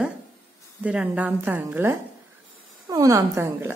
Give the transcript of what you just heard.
ഇത് രണ്ടാമത്തെ ആംഗിള്, മൂന്നാമത്തെ ആംഗിള്.